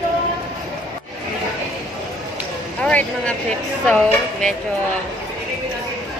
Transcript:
Alright mga pips, so medyo